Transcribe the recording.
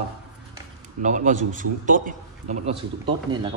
Nó vẫn còn dùng sử dụng tốt nhé, nó vẫn còn sử dụng tốt nên là.